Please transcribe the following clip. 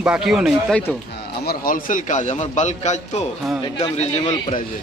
বাকিও নেই, তাই তো? হ্যাঁ, আমার হোলসেল কাজ, আমার বাল্ক কাজ তো। একদম রিজনেবল প্রাইসে।